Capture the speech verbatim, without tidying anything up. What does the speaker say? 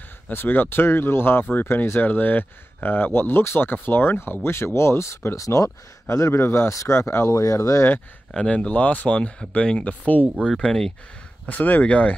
So we got two little half roo pennies out of there. Uh, what looks like a florin, I wish it was, but it's not. A little bit of uh, scrap alloy out of there, and then the last one being the full roo penny. So there we go.